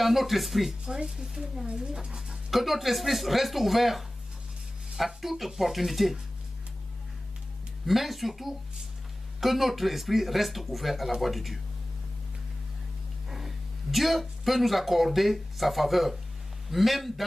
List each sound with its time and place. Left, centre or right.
0.0 s speech: centre
0.8 s speech: centre
2.5 s speech: centre
7.8 s speech: centre
13.9 s speech: centre